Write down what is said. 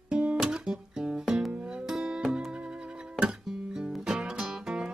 (no speech)